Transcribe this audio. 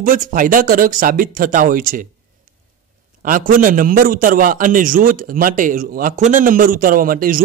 જ ફાયદાકારક સાબિત થતા હોય છે. આંખોના નંબર ઉતારવા અને રોજ માટે આંખોના નંબર ઉતારવા માટે.